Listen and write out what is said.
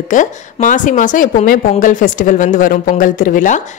மாசி மாதம் எப்போவுமே பொங்கல் ஃபெஸ்டிவல் வந்து வரும், பொங்கல் திருவிழா.